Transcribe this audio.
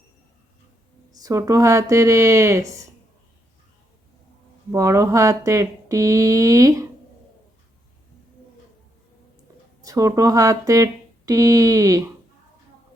ছোট হাতের এস, বড় হাতের টি, ছোট হাতের টি।